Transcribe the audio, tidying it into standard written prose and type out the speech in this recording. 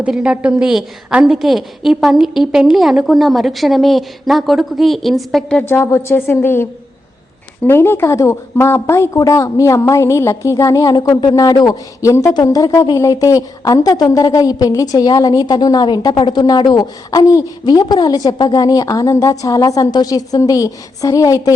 కుదిరినట్టుంది. అందుకే ఈ పెండ్లి అనుకున్న మరుక్షణమే నా కొడుకుకి ఇన్స్పెక్టర్ జాబ్ వచ్చేసింది. నేనే కాదు, మా అబ్బాయి కూడా మీ అమ్మాయిని లక్కీగానే అనుకుంటున్నాడు. ఎంత తొందరగా వీలైతే అంత తొందరగా ఈ పెళ్లి చేయాలని తను నా వెంట పడుతున్నాడు అని వియపురాలు చెప్పగానే ఆనంద చాలా సంతోషిస్తుంది. సరే అయితే.